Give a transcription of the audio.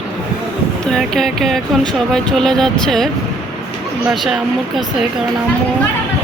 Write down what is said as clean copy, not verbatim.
তো একে একে এখন সবাই চলে যাচ্ছে বাসায় আম্মুর কাছে, কারণ আম্মু।